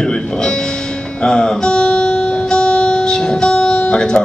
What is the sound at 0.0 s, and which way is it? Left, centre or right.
Speech, centre.